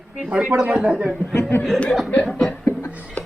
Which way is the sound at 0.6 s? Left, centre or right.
Centre.